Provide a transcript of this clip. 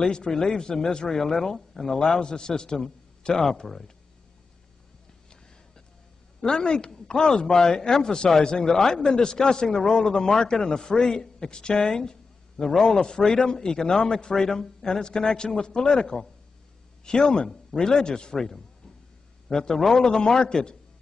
Least relieves the misery a little and allows the system to operate. Let me close by emphasizing that I've been discussing the role of the market in a free exchange, the role of freedom, economic freedom, and its connection with political, human, religious freedom. That the role of the market